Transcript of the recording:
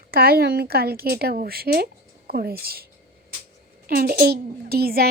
তাই আমি কালকে এটা বসে করেছি। অ্যান্ড এই ডিজাইন।